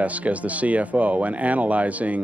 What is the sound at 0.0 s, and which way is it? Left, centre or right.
Speech, right.